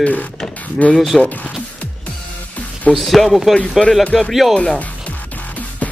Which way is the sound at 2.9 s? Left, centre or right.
Centre.